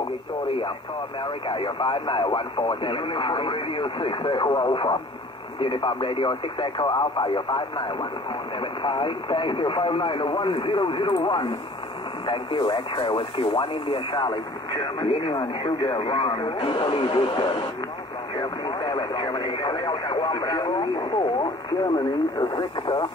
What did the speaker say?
Victoria. To America, your 591475. Uniform Radio 6 Echo Alpha. Uniform Radio 6 Echo Alpha, your 591475. Thank you, 591001. Thank you, X-ray Whiskey 1 India Charlie. Union Sugar 1 Italy Victor. Germany 7, Germany Germany 4, Germany Victor.